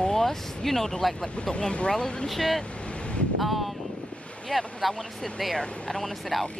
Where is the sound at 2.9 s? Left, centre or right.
Left.